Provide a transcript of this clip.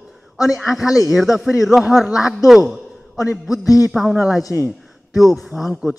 अनि आँखाले हेर्दा फेरि रहर लाग्दो, अनि बुद्धि पाउनलाई चाहिँ त्यो फलको।